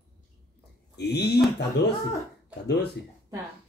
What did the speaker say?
Ih, tá doce? Tá doce? Tá.